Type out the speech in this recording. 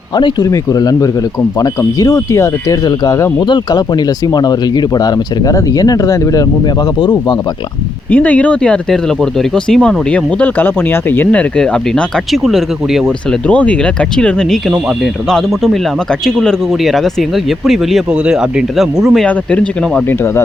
அனைத்து உரிமை குரல் நண்பர்களுக்கும் வணக்கம். 26 தேர்தலுக்காக முதல் களப்பணியில் சீமான் அவர்கள் ஈடுபட ஆரம்பிச்சிருக்காரு. அது என்னன்றதை இந்த வீடியோ முழுமையாக பார்க்க போறோம். வாங்க பார்க்கலாம். இந்த 26 தேர்தலை பொறுத்த வரைக்கும் சீமானுடைய முதல் களப்பணியாக என்ன இருக்கு அப்படின்னா, கட்சிக்குள்ள இருக்கக்கூடிய ஒரு சில துரோகிகளை கட்சியிலிருந்து நீக்கணும் அப்படின்றதும், அது மட்டும் இல்லாமல் கட்சிக்குள்ள இருக்கக்கூடிய ரகசியங்கள் எப்படி வெளியே போகுது அப்படின்றத முழுமையாக தெரிஞ்சுக்கணும் அப்படின்றதா.